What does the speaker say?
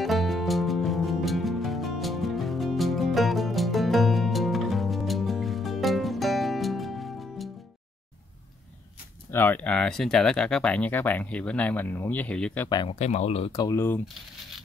Rồi, xin chào tất cả các bạn nha các bạn. Thì bữa nay mình muốn giới thiệu với các bạn một cái mẫu lưỡi câu lươn.